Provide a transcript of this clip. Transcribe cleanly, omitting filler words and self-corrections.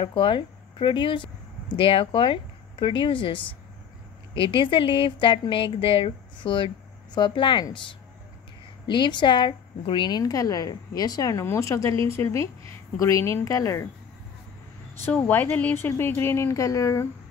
Called producers. They are called producers. It is the leaf that make their food for plants. Leaves are green in color. Yes or no? Most of the leaves will be green in color. So why the leaves will be green in color?